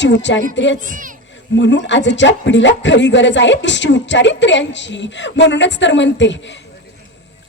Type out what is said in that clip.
शिवचारित्र्यच. म्हणून आजच्या पिढीला खरी गरज आहे ती शिवचारित्र्यांची. म्हणूनच तर म्हणते.